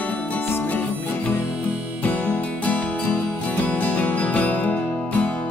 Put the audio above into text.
Mit mir.